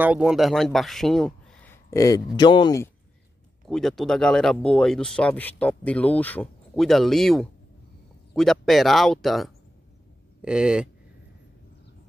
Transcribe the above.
Do underline baixinho, Johnny, cuida toda a galera boa aí do Suave Top de luxo, cuida Lil, cuida Peralta.